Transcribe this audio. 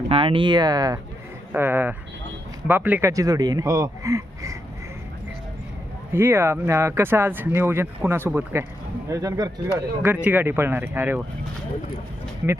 आणि बापलेकाची जोडी आहे ना? हो. ही कसं आज नियोजन कुणासोबत काय? नियोजन घरचीच गाडी. घरची गाडी पळणार आहे. अरे वा. मित्र.